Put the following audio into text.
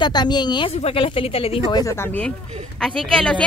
También eso, y fue que la Estelita le dijo eso también. Así que lo siento.